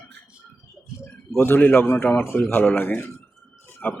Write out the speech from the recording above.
গোধূলি লগ্নটা আমার খুবই ভালো লাগে।